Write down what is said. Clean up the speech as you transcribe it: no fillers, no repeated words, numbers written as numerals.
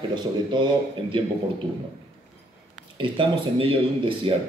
Pero sobre todo en tiempo oportuno. Estamos en medio de un desierto.